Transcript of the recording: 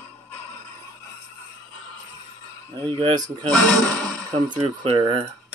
Now you guys can come through clearer.